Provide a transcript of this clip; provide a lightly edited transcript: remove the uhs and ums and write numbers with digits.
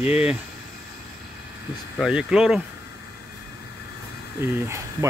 Sprayé cloro. Y bueno.